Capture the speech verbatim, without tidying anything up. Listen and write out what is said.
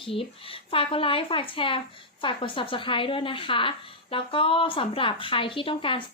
ทิป ฝากกดไลค์ ฝากแชร์ ฝากกด subscribe ด้วยนะคะ แล้วก็สำหรับใครที่ต้องการ